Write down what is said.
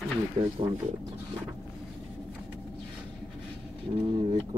Ahí está el contrato.